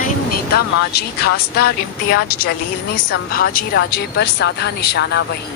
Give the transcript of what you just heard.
नेता माजी खासदार इम्तियाज जलील ने संभाजीराजे पर साधा निशाना। वहीं।